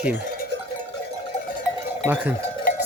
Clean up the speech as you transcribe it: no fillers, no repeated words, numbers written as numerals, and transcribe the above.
Bakın.